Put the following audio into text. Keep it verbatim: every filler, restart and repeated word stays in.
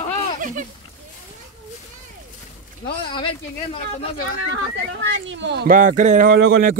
No, a ver quién es, no la conoce. Va a creer solo con el